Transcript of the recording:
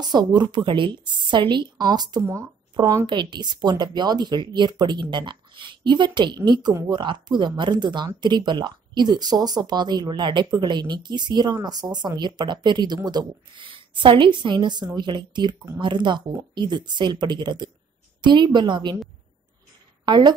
சுவாச உறுப்புகளில் சளி, ஆஸ்துமா, பிராங்கைட்டிஸ் போன்ற வியாதிகள் ஏற்படுகின்றன. இவற்றை நீக்கும் ஓர் அற்புத மருந்துதான் திரிபலா. இது சுவாச பாதையில் உள்ள அடைப்புகளை நீக்கி சீரான சுவாசம் ஏற்பட பெரிதும் உதவும். சளி, சைனஸ் நோய்களை தீர்க்கும் மருந்தாகவும் இது செயல்படுகிறது. திரிபலாவின் அழகு.